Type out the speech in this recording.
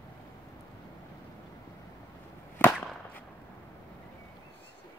(no speech)